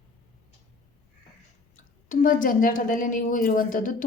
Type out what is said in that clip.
ತುಂಬ ಜಂಜಾಟದಲ್ಲಿ ನೀವು ಇರುವಂಥದ್ದು.